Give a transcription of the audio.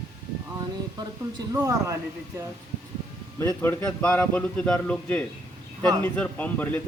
आणि परत तुमचे लोहार आले त्याच्यात. म्हणजे थोडक्यात 12 बलुतेदार लोक जे त्यांनी जर फॉर्म भरले.